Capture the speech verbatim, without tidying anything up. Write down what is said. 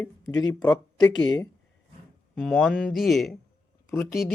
যদি প্রত্যেকে মন দিয়ে প্রতিদিন।